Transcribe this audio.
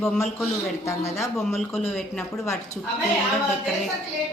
బొమ్మల కొలువు పెడతాం కదా, బొమ్మల కొలువు పెట్టినప్పుడు వాటి చుట్టూ కూడా డెకరేట్.